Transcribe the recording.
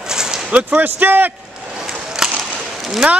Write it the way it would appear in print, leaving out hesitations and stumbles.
Look for a stick. No.